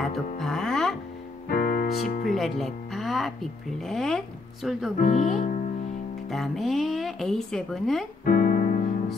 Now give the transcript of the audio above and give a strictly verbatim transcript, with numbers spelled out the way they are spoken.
라도파, C 플랫 레파, B 플랫 솔도미. 그 다음에 에이 세븐은